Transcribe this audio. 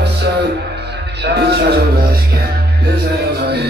You tried your best, but this ain't for you.